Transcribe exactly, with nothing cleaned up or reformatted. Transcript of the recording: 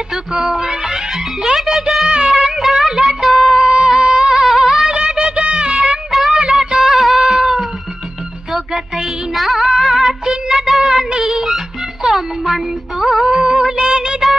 చేసుకో. ఎదిగే అందాలతో, ఎదిగే అందాలతో సొగసైన చిన్నదాన్ని, సొమ్మంటూ లేనిదా.